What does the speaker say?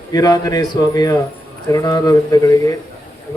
ವೀರಾಂಜನೇಯ ಸ್ವಾಮಿಯ ಚರಣಾರವಿಂದಗಳಿಗೆ.